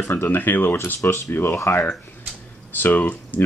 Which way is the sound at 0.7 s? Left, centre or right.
Left.